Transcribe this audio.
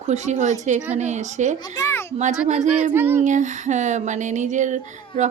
খুশি হয়েছে এখানে এসে। মাঝে মাঝে মানে নিজের।